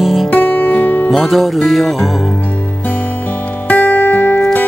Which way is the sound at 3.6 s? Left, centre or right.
Left.